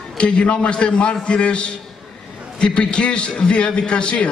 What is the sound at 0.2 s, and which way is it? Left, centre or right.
A man's voice, left.